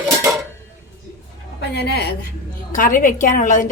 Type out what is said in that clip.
അപ്പം ഞാൻ കറി വെക്കാനുള്ളതിന്റെ.